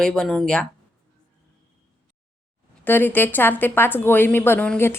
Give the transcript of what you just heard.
बनवून घ्या. तर इथे 4 ते 5 गोळी मी बनवून घेतली.